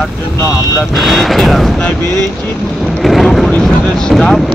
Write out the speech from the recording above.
তার জন্য আমরা বেরিয়েছি, রাস্তায় বেরিয়েছি। পৌর পরিষদের স্টাফ।